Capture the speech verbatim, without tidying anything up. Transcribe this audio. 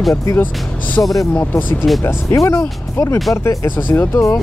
Divertidos sobre motocicletas. Y bueno, por mi parte eso ha sido todo.